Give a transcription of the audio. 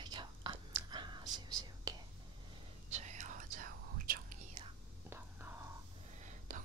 比較奀雅少少嘅，所以我就好鍾意啦。同我。